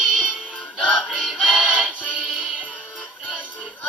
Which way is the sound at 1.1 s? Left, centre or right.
Centre.